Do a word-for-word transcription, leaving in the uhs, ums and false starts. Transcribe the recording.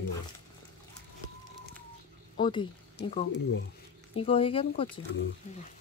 어디? 이거. 이거. 이거 얘기하는 거지? 응. 이거.